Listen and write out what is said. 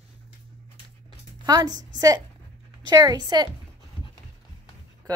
Hans, sit. Cherry, sit.